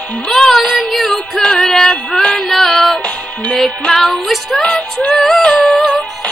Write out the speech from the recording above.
More than you could ever know. Make my wish come true.